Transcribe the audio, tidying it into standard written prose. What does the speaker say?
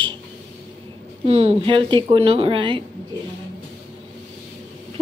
Healthy kuno, right? Hindi naman.